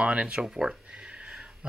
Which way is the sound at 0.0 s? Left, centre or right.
Centre.